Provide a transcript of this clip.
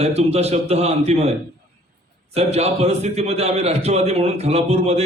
साहेब, तुमचा शब्द हा अंतिम आहे. साहेब, ज्या परिस्थितीमध्ये आम्ही राष्ट्रवादी म्हणून खालापूरमध्ये.